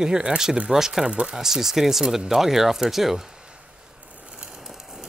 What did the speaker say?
You can hear, actually the brush kind of, I see it's getting some of the dog hair off there too.